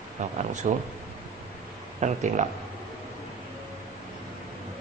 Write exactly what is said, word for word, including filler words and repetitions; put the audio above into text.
Hoặc ấn xuống, rất là tiện lợi.